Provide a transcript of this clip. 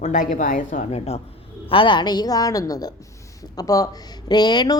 ഉണ്ടാക്കിയ പായസമാണ് കേട്ടോ. അതാണ് ഈ കാണുന്നത്. അപ്പോൾ രേണു.